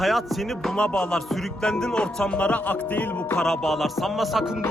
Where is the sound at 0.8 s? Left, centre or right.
Centre.